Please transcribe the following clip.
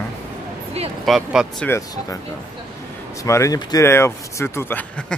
Цвет. Под цвет все так. Смотри, не потеряй его в цвету-то.